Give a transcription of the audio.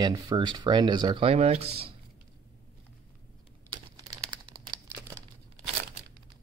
And First Friend as our climax.